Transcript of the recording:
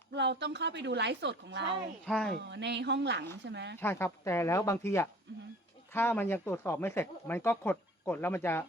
เราต้องเข้าไปดูไลฟ์สดของเรา ใช่ ในห้องหลังใช่ไหม ใช่ครับ แต่แล้วบางทีอ่ะ อือฮึ ถ้ามันยังตรวจสอบไม่เสร็จ มันก็กดแล้วมันจะ